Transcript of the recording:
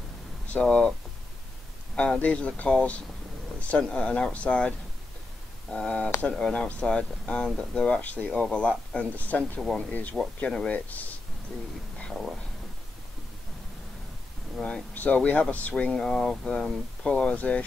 So these are the coils, center and outside, center and outside, and they actually overlap, and the center one is what generates the power. Right, so we have a swing of polarization.